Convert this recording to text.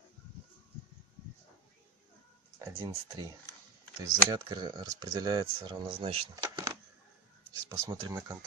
11,3. То есть зарядка распределяется равнозначно. Сейчас посмотрим на контроль.